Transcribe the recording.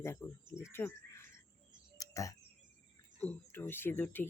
দেখো, দেখছো তো সিঁদুর ঠিক।